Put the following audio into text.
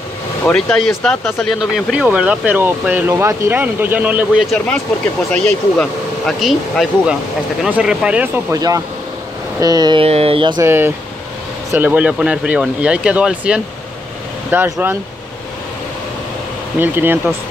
Ahorita ahí está, está saliendo bien frío, ¿verdad? Pero pues lo va a tirar, entonces ya no le voy a echar más porque pues ahí hay fuga. Aquí hay fuga. Hasta que no se repare eso, pues ya se le vuelve a poner frío. Y ahí quedó al 100. Dash Run 1500.